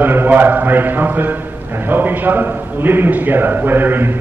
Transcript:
And wife may comfort and help each other, living together, whether in